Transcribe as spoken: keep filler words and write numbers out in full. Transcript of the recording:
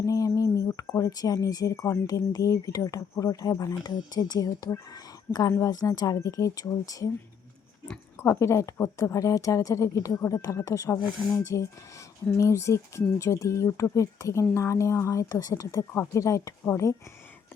আমি মিউট করেছি আর নিজের কন্টেন্ট দিয়েই ভিডিওটা পুরোটাই বানাতে হচ্ছে, যেহেতু গান বাজনা চারিদিকেই চলছে, কপিরাইট পড়তে পারে। আর যারা যারা ভিডিও করে তারা তো সবাই জানে যে মিউজিক যদি ইউটিউবের থেকে না নেওয়া হয় তো সেটাতে কপিরাইট পড়ে।